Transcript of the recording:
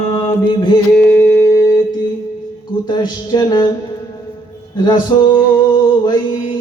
বিভেতি কুতশ্চন Rossouw বৈ।